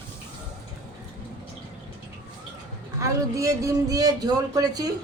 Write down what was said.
আলু দিয়ে ডিম দিয়ে ঝোল করেছি।